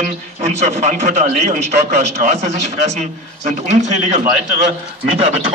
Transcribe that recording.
Hin zur Frankfurter Allee und Storkower Straße sich fressen, sind unzählige weitere Mieter betroffen.